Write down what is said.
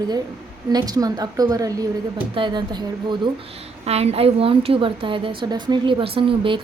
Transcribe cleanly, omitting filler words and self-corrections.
Next month ಅಕ್ಟೋಬರಲ್ಲಿ ಇವರಿಗೆ ಬರ್ತಾ ಇದೆ ಅಂತ ಹೇಳ್ಬೋದು. And "I want you" ಬರ್ತಾ ಇದೆ. So definitely person ನೀವು ಬೇಕು.